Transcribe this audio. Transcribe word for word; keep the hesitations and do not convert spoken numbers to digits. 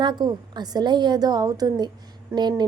నాకు అసలే ఏదో అవుతుంది. నేను.